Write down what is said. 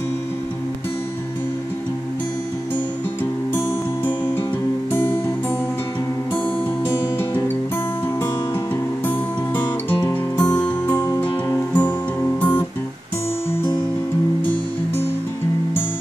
(no speech)